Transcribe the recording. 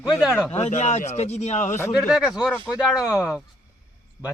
કોઈ દાડો. હવે નહીં આવે, કજી નહીં આવે, હવે. ખબર છે કે સોર કોઈ દાડો.